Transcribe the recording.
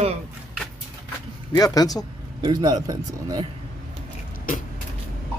You got a pencil? There's not a pencil in there.